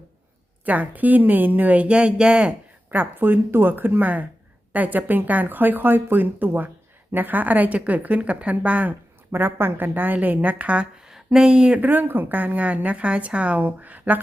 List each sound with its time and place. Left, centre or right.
0.6 s speech: right
2.9 s speech: right
9.3 s speech: right
11.0 s speech: centre
11.8 s speech: right